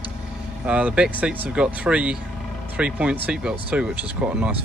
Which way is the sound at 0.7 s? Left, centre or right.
Centre.